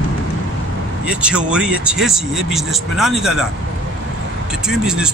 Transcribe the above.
یه تئوری، یه تزی، یه business plan ی دادن که توی این business.